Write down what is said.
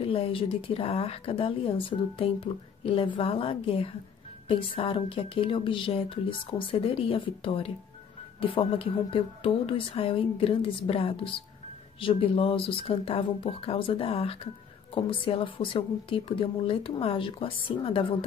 Privilégio de tirar a arca da aliança do templo e levá-la à guerra, pensaram que aquele objeto lhes concederia a vitória, de forma que rompeu todo Israel em grandes brados. Jubilosos cantavam por causa da arca, como se ela fosse algum tipo de amuleto mágico acima da vontade.